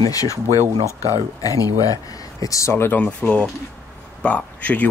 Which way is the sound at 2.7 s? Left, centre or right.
Left.